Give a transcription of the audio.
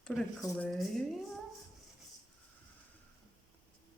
Приклеюємо.